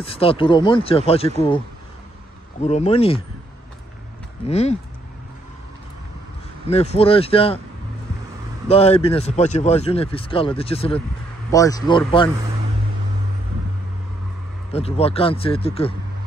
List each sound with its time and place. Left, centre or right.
0.0 s speech: centre
2.6 s speech: left
4.5 s speech: left
6.7 s speech: centre
8.6 s speech: centre
14.7 s speech: centre